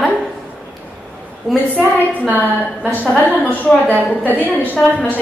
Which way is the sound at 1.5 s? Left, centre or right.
Centre.